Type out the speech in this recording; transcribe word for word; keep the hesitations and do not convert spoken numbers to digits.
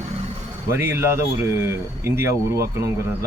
வரி இல்லாத ஒரு இந்தியாவை உருவாக்கணுங்கிறது.